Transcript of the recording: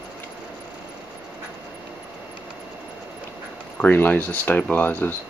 Green laser stabilizers.